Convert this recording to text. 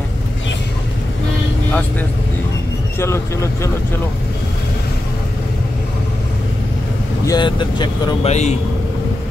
आस्ते आस्ते चलो चलो चलो चलो। ये इधर चेक करो भाई।